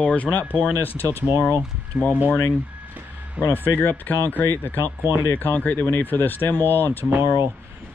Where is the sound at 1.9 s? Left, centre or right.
Centre.